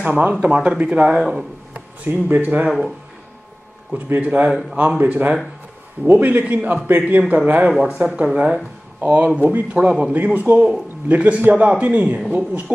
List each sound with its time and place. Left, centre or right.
0.0 s a man's voice: right
1.1 s speech: centre
1.7 s speech: right
4.2 s a man's voice: right
7.7 s speech: centre
8.2 s a man's voice: right